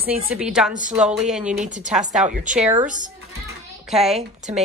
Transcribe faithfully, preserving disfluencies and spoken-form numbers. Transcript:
This needs to be done slowly, and you need to test out your chairs, okay, to make